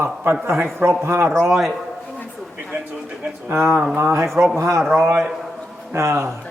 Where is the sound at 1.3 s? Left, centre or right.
Centre.